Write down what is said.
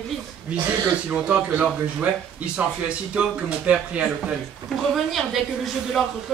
L'église. Visible aussi longtemps que l'orgue jouait, il s'enfuyait sitôt que mon père priait à l'autel. Pour revenir dès que le jeu de l'orgue.